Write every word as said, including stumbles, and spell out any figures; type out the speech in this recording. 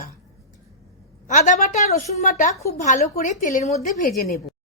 আদা বাটা, রসুন বাটা খুব ভালো করে তেলের মধ্যে ভেজে নেব।